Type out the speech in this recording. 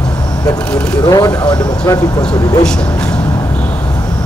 That will erode our democratic consolidation.